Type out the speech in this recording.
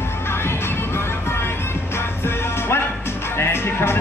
One. And keep coming.